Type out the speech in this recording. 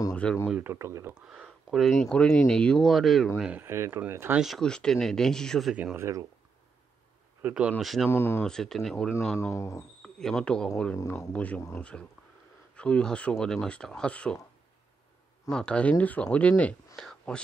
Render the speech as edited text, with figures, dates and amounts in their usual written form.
載せるも言うとったけど、これにね、URL ね、短縮してね、電子書籍に載せる。それと品物を載せてね、俺の大和川ホールの文章も載せる。そういう発想が出ました。発想。まあ大変ですわ。ほいでね、わし